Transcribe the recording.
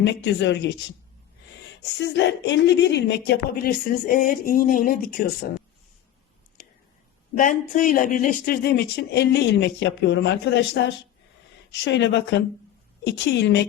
İlmek düz örgü için. Sizler 51 ilmek yapabilirsiniz eğer iğne ile dikiyorsanız. Ben tığla birleştirdiğim için 50 ilmek yapıyorum arkadaşlar. Şöyle bakın, 2 ilmek.